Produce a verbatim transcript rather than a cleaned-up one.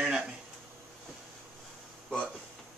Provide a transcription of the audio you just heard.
Staring at me. But.